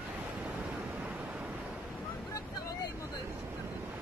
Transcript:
Bırak sen odayı modayı ışıkları.